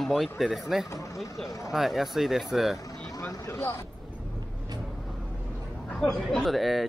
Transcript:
本行ってですね。はい、安いです。ということで、